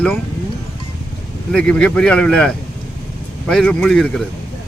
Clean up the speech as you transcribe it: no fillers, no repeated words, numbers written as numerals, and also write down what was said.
இன்றைக்கு மிகப்பெரிய அளவில் பயிர்கள் மூழ்கி இருக்கிறது.